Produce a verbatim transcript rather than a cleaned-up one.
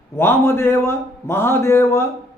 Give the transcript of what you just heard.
Vamadeva, Mahadeva.